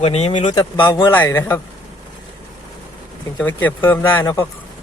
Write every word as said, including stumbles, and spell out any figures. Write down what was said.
วันนี้ไม่รู้จะเบาเมื่อไหร่นะครับ ถึงจะไปเก็บเพิ่มได้นะเพราะ